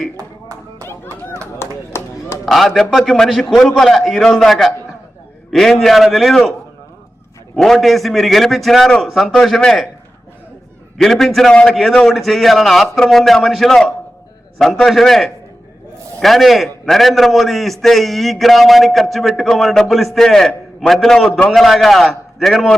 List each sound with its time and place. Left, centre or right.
1.1 s a sound: left
1.5 s run: left
2.5 s a man's voice: centre
7.5 s a man's voice: centre
10.9 s a man's voice: centre